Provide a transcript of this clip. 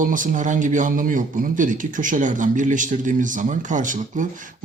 Olmasının herhangi bir anlamı yok bunun. Dedik ki köşelerden birleştirdiğimiz zaman karşılıklı.